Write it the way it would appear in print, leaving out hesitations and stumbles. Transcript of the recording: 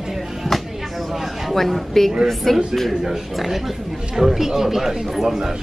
One big sink. Sorry, peeky, peeky.